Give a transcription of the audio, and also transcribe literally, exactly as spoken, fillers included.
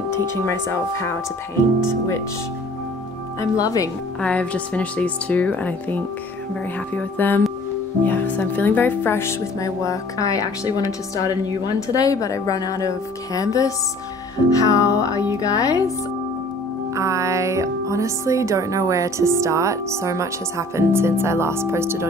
Teaching myself how to paint, which I'm loving. I've just finished these two and I think I'm very happy with them. Yeah, so I'm feeling very fresh with my work. I actually wanted to start a new one today, but I run out of canvas. How are you guys? I honestly don't know where to start. So much has happened since I last posted on